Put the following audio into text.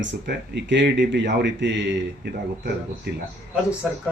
ಅನಿಸುತ್ತೆ. ಈ KIADB ಯಾವ ರೀತಿ ಇದಾಗುತ್ತೆ ಅದು ಗೊತ್ತಿಲ್ಲ. ಅದು ಸರ್ಕಾರ.